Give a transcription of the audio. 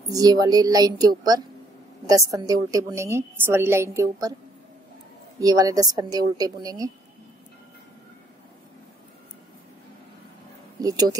ये वाले लाइन के ऊपर 10 फंदे उल्टे बुनेंगे। इस वाली लाइन के ऊपर ये वाले 10 फंदे उल्टे बुनेंगे। ये चौथी।